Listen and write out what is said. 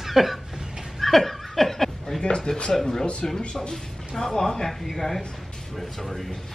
Are you guys dipsetting real soon or something? Not long after you guys. I mean, it's already.